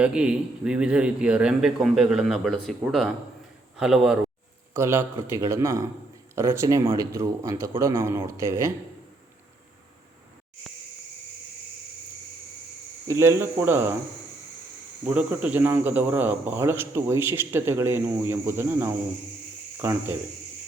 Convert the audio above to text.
ವಿವಿಧ ರೀತಿಯ ರೆಂಬೆ ಕೊಂಬೆಗಳನ್ನು ಬಳಸಿ ಕೂಡ ಹಲವಾರು ಕಲಾಕೃತಿಗಳನ್ನು ರಚನೆ ಮಾಡಿದ್ರು ಅಂತ ಕೂಡ ನಾವು ನೋಡ್ತೇವೆ. ಇಲ್ಲೆಲ್ಲ ಕೂಡ ಬುಡಕಟ್ಟು ಜನಾಂಗದವರ ಬಹಳಷ್ಟು ವೈಶಿಷ್ಟ್ಯತೆಗಳೇನು ಎಂಬುದನ್ನು ನಾವು ಕಾಣ್ತೇವೆ.